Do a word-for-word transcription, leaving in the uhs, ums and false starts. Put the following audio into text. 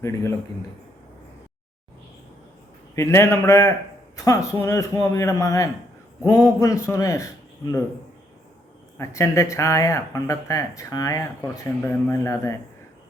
വെടികളൊക്കെ ഉണ്ട്. പിന്നെ നമ്മുടെ സുരേഷ് ഗോപിയുടെ മകൻ ഗോകുൽ സുരേഷ് ഉണ്ട്. അച്ഛന്റെ ഛായ, പണ്ടത്തെ ഛായ കുറച്ചുണ്ട് എന്നല്ലാതെ.